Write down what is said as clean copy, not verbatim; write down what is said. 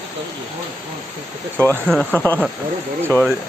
छोर।